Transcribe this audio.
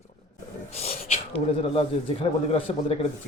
আল্লাহ যেখানে বন্দি করে আসছে বন্দিটা কেটে দিচ্ছি।